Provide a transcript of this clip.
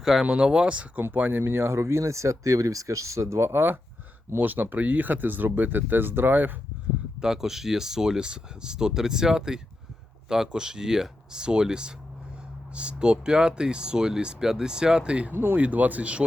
Чекаємо на вас. Компанія Мініагро Вінниця, Тиврівське шосе 2А. Можна приїхати, зробити тест-драйв. Також є Соліс 130, також є Соліс 105, Соліс 50, ну і 26.